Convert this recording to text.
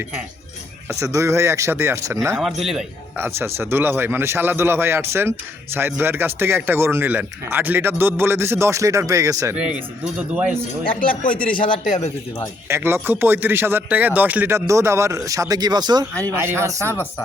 হ্যাঁ। আচ্ছা, দুই ভাই একসাথেই আসছেন না? আমার দুলি ভাই। আচ্ছা আচ্ছা, দুলা ভাই মানে শালা দুলা ভাই আসছেন, সাইদ ভাইয়ের কাছ থেকে একটা গরু নিলেন। 8 লিটার দুধ বলে দিছে, 10 লিটার পেয়ে গেছেন। পেয়ে গেছি, দুধ দোয়াই আছে। 1,35,000 টাকা বেঁচেছি ভাই। 1,35,000 টাকায় 10 লিটার দুধ, আবার সাথে কি বাছুর? আড়ি বাচ্চা।